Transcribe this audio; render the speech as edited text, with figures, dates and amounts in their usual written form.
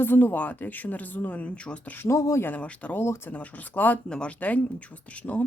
Резонувати. Якщо не резонує, нічого страшного, я не ваш таролог, це не ваш розклад, не ваш день, нічого страшного.